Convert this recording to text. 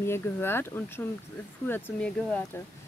Mir gehört und schon früher zu mir gehörte.